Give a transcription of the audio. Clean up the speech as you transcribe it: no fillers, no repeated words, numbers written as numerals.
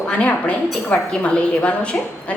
આને આપણે એક વાટકીમાં લઈ લેવાનું છે. અને